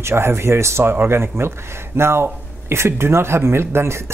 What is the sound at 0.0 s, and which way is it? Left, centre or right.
Speech, right.